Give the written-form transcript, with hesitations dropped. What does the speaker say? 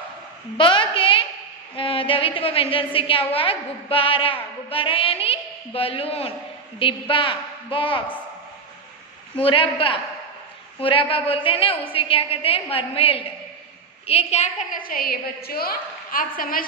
ब के दवित व्यंजन से क्या हुआ? गुब्बारा। गुब्बारा यानी बलून, डिब्बा बॉक्स, मुरब्बा, मुरब्बा बोलते हैं ना, उसे क्या कहते हैं? मरमेल्ड। ये क्या करना चाहिए बच्चों, आप समझ।